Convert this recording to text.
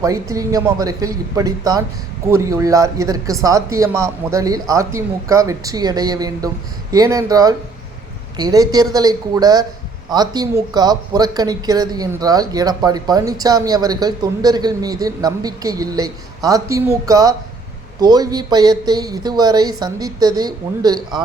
வைத்திலிங்கம் அவர்கள் இப்படித்தான் கூறியுள்ளார். இதற்கு சாத்தியமா? முதலில் அதிமுக வெற்றியடைய வேண்டும். ஏனென்றால் இடைத்தேர்தலை கூட அதிமுக புறக்கணிக்கிறது என்றால் எடப்பாடி பழனிசாமி அவர்கள் தொண்டர்கள் மீது நம்பிக்கை இல்லை. அதிமுக தோல்வி பயத்தை இதுவரை சந்தித்தது உண்டு.